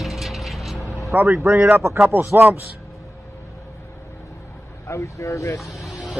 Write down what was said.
Probably bring it up a couple slumps. I was nervous.